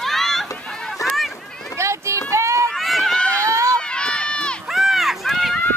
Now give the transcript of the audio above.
Go defense! Go!